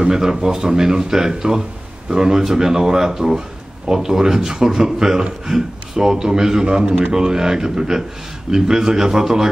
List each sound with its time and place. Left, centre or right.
0.0 s speech: centre